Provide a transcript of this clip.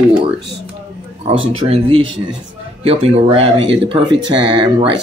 Boards, crossing transitions, helping arriving at the perfect time, right.